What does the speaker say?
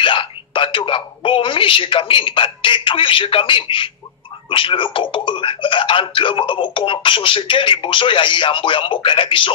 Bato babomi Gécamines, badétruire Gécamines, société liboso ya yambo ya mboka na biso.